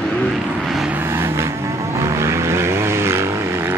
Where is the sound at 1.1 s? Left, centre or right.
Right.